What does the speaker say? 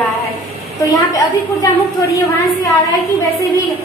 रहा है। तो यहाँ पे अधिक ऊर्जा मुक्त हो रही है, वहां से आ रहा है कि वैसे भी।